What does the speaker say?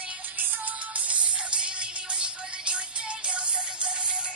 Wrong. How could you leave me when you swore that you would stay? No, 7 7 never.